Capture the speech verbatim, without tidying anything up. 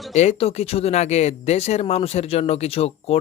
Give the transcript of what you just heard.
এই তো কিছুদিন আগে দেশের মানুষের জন্য কিছু।